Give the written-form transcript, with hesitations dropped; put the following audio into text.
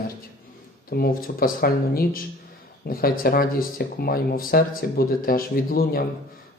Тому в цю пасхальну ніч нехай ця радість, яку маємо в серці, буде теж відлунням.